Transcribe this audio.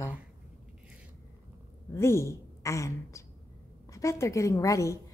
The end. I bet they're getting ready.